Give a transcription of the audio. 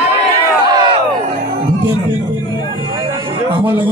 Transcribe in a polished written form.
ଗୁଟେ ଆମର ଲାଗି।